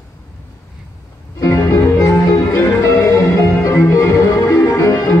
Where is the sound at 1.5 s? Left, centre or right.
Left.